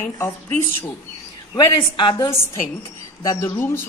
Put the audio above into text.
Of priesthood, whereas others think that the rooms